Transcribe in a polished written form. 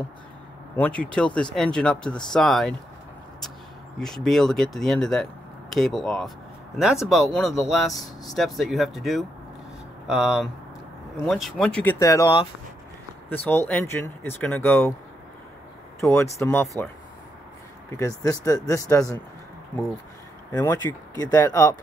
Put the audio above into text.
Once you tilt this engine up to the side, you should be able to get to the end of that cable off. And that's about one of the last steps that you have to do. And once you get that off, this whole engine is going to go towards the muffler, because this doesn't move. And once you get that up,